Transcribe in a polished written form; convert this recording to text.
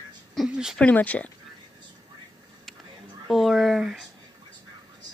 That's pretty much it. Or.